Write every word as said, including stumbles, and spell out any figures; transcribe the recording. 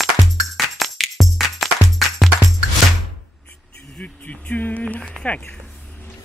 Kijk.